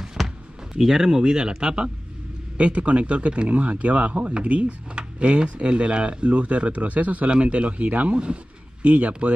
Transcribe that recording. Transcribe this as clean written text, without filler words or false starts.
Y ya removida la tapa, este conector que tenemos aquí abajo, el gris, es el de la luz de retroceso. Solamente lo giramos y ya